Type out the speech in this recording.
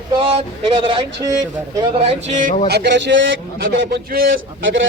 51, 1080, 1080, 1101, 1125, 11.